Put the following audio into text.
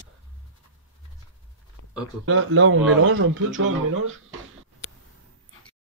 Hop, hop. Là, on mélange un peu, tu vois, on mélange.